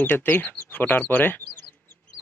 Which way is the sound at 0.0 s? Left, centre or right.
Left.